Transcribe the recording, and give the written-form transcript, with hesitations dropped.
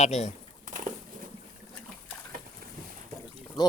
นี่